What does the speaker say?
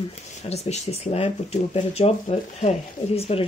I just wish this lamp would do a better job, but hey, it is what it